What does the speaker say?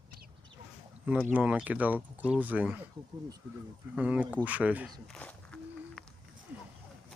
На дно накидали кукурузи їм. Кукурузку диви. Вони кушають.